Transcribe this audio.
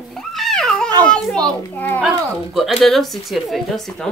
Oh God, I just sit here first. Just sit down.